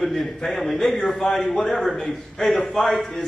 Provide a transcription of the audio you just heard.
In family. Maybe you're fighting whatever it may be. Hey, the fight is